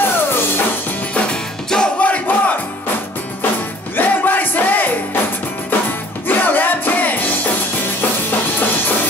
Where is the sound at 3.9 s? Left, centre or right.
Left.